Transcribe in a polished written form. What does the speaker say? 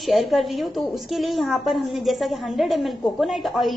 Share कर रही हूँ। तो उसके लिए यहाँ पर हमने जैसा कि 100 ml coconut oil.